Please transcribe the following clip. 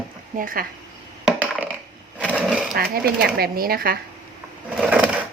เนี่ยค่ะ ปาดให้เป็นหยักแบบนี้นะคะ